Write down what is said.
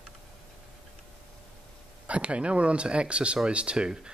Okay, now we're on to exercise 2.